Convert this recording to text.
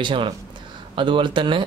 ആവശ്യമാണ്. അതുപോലെ തന്നെ.